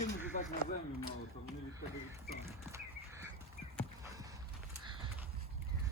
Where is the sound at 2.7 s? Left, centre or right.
Centre.